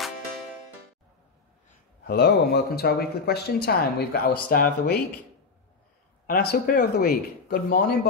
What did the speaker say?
Hello and welcome to our weekly question time. We've got our star of the week and our superhero of the week. Good morning,